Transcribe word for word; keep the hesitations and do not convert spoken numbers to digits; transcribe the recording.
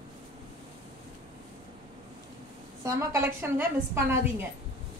செம கலெக்ஷனுங்க, மிஸ் பண்ணாதீங்க.